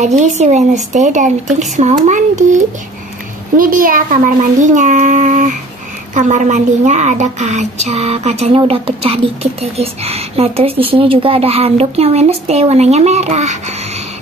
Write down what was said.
Jadi si Wednesday dan Tinks mau mandi. Ini dia kamar mandinya. Kamar mandinya ada kaca, kacanya udah pecah dikit ya guys. Nah terus di sini juga ada handuknya Wednesday, warnanya merah.